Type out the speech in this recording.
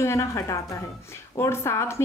जो है ना हटाता है और साथ में।